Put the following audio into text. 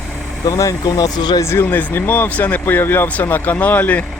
Давненько у нас вже ЗІЛ не знімався, не появлявся на каналі.